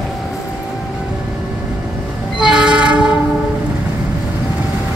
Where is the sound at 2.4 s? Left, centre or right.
Centre.